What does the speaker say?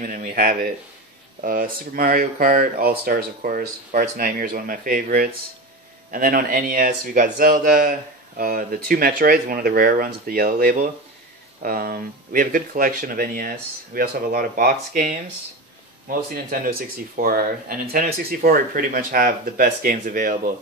And we have it. Super Mario Kart, All-Stars, of course. Bart's Nightmare is one of my favorites. And then on NES, we got Zelda, the two Metroids, one of the rare ones with the yellow label. We have a good collection of NES. We also have a lot of box games, mostly Nintendo 64. And Nintendo 64, we pretty much have the best games available.